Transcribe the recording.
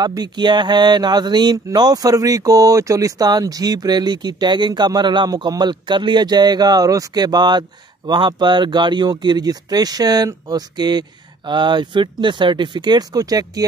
भी किया है। नाज़रीन, 9 फरवरी को चोलिस्तान जीप रैली की टैगिंग का मरहला मुकम्मल कर लिया जाएगा और उसके बाद वहां पर गाड़ियों की रजिस्ट्रेशन, उसके फिटनेस सर्टिफिकेट्स को चेक किया।